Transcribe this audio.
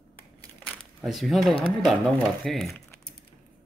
아니, 지금 현서가 한 번도 안 나온 것 같아.